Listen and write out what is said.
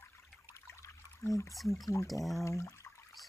And sinking down.